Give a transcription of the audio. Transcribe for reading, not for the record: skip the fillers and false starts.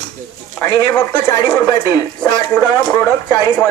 आणि हे फक्त 40 रुपयात येईल. 60 प्रोडक्ट 40.